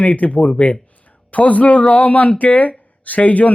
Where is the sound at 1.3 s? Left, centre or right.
Left.